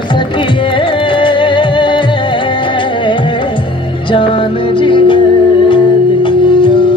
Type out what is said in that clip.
सखिए जान जिगर।